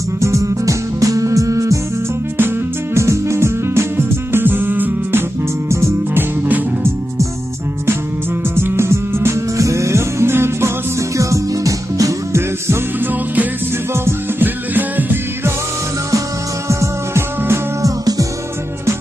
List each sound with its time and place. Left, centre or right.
0.2 s music: right
2.3 s music: right
5.7 s music: right
6.4 s music: right
8.5 s music: right
13.9 s music: right
14.7 s music: right
16.6 s music: right